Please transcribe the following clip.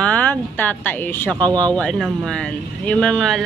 Magtatae siya, kawawa naman. Yung mga